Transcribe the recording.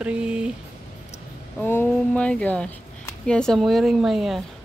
Three. Oh my gosh. Yes, I'm wearing my